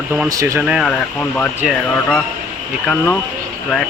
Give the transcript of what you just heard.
বর্ধমান স্টেশনে, আর এখন বাজছে 11:51। তো এক